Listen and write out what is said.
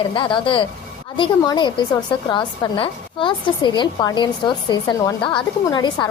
இருந்த, அதாவது அதிகமான எபிசோட்ஸை கிராஸ் பண்ண first serial Pandian store season 1 தான். அதுக்கு முன்னாடி.